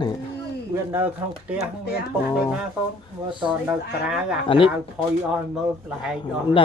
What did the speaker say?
វានៅក្នុងផ្ទះមានពុកទៅណាកូនមើលតនៅក្រៅអាក្រៅផុយអស់មើលលហែកអស់។